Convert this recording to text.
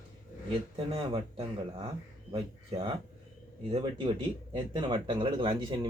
எத்தனை வட்டங்களாக வச்சா இதை வெட்டி வெட்டி எத்தனை வட்டங்களை எடுக்கலாம்? 5 சென்டிமீட்டர்.